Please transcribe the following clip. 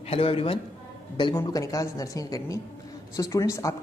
Hello everyone, welcome to Kanika's Nursing Academy. So students, आपके